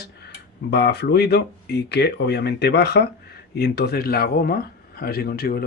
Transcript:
Va fluido y que obviamente baja, y entonces la goma, a ver si consigo.